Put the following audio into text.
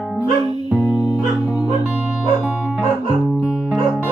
Me.